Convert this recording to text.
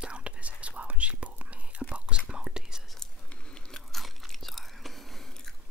Down to visit as well, and she bought me a box of Maltesers. So.